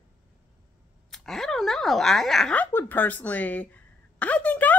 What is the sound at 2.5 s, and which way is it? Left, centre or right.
Speech, left.